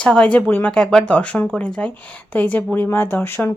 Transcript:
ইচ্ছা হয় যে বুড়িমাকে একবার দর্শন করে যাই। তো এই যে বুড়িমা দর্শন।